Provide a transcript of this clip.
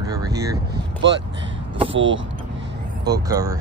Over here, but the full boat cover.